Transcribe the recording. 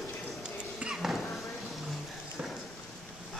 Transportation.